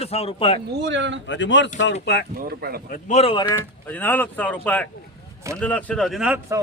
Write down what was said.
ಸಾವಿರ ರೂಪಾಯಿ, 13,000 ರೂಪಾಯಿ, 13.5, 14,000 ರೂಪಾಯಿ, 1,14,000.